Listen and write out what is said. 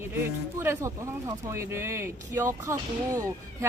촛불에서도 항상 저희를 기억하고.